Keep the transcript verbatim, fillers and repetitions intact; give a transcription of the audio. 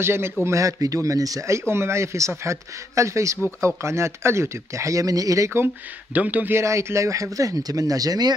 جميع الأمهات بدون ما ننسى أي أم معي في صفحة الفيسبوك أو قناة اليوتيوب. تحية مني إليكم، دمتم في رعاية الله وحفظه. نتمنى جميع.